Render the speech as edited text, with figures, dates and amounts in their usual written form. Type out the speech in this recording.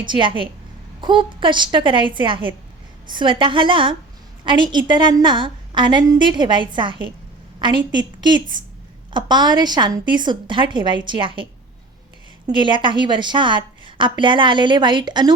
आहे, खूप कष्ट करायचे आहेत, स्वतःला आणि इतरांना आनंदी ठेवायचं आहे आणि तितकीच अपार शांतीसुद्धा ठेवायची आहे. गेल्या काही वर्षात आपल्याला आलेले वाईट अनुभव.